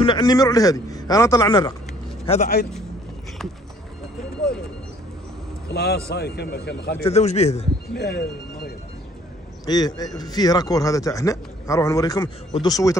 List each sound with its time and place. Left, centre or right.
0.0 s a man's voice: centre
5.7 s speech: left
7.0 s speech: left
7.9 s speech: left
9.7 s a man's voice: centre